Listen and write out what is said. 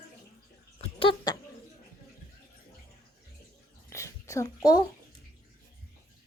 붙었다. 붙었고.